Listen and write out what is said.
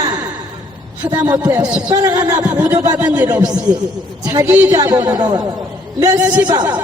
하다못해 숟가락 하나 보조받은 일 없이 자기 자본으로 몇십억,